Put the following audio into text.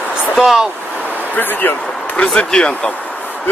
Стал президентом. Президентом.